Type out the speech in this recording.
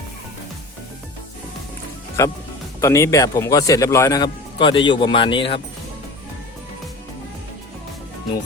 ครับ ตอนนี้แบบผมก็เสร็จเรียบร้อยนะครับ ก็จะอยู่ประมาณนี้นะครับ หนู